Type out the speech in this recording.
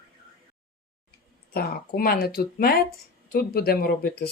Так, у мене тут мед, тут будемо робити.